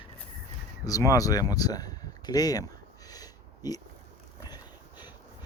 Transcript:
Змазуємо це клеєм і.